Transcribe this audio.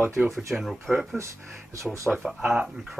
Ideal for general purpose. It's also for art and craft.